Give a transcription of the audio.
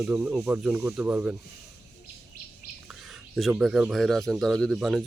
উপার্জন করতে পারবেন। যেসব বেকার ভাইরা আছেন তারা যদি বাণিজ্য।